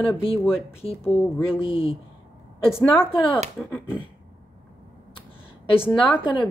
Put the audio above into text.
To be what people really, it's not gonna